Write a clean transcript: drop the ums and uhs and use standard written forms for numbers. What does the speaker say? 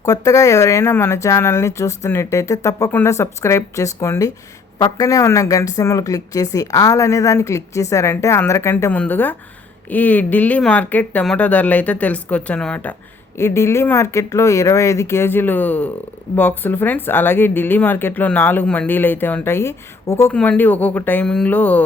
కొత్తగా ఎవరైనా మన ఛానల్ని చూస్తున్నట్టయితే తప్పకుండా సబ్స్క్రైబ్ చేసుకోండి. పక్కనే ఉన్న గంట సింబల్ క్లిక్ చేసి ఆల్ అనే దాన్ని క్లిక్ చేశారంటే అందరికంటే ముందుగా ఈ ఢిల్లీ మార్కెట్ టమోటా ధరలు అయితే తెలుసుకోవచ్చు అనమాట. ఈ ఢిల్లీ మార్కెట్లో 25 కేజీలు బాక్సులు ఫ్రెండ్స్. అలాగే ఢిల్లీ మార్కెట్లో 4 మండీలు అయితే ఉంటాయి. ఒక్కొక్క మండి ఒక్కొక్క టైమింగ్లో.